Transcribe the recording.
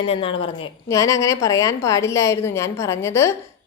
എന്നാണ് പറഞ്ഞത്. ഞാൻ അങ്ങനെ പറയാൻ പാടില്ലായിരുന്നു. ഞാൻ പറഞ്ഞത്.